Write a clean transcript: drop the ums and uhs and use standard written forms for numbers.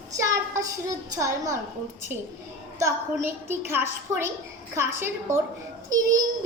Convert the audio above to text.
চারপাশে রোদ ঝলমল করছে। তখন একটি ঘাস ফড়িং ঘাসের পর তিরিং।